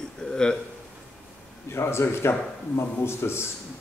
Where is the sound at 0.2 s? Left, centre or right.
Centre.